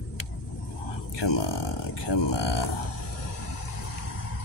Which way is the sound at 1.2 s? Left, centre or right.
Left.